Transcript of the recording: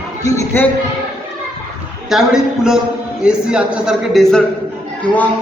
की इथे त्यावेळी कूलर, AC, आजच्यासारखे dessert किंवा.